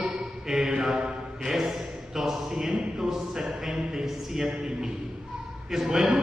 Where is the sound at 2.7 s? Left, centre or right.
Right.